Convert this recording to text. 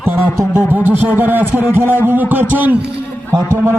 তারা অত্যন্ত ধৈর্য সহকারে আজকের এই খেলা উপভোগ করছেন। আক্রমণ।